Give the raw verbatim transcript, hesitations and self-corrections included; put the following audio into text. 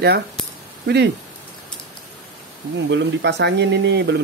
Ya. Widih. Hmm, belum dipasangin ini, belum.